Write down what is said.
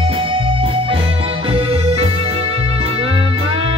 (no speech)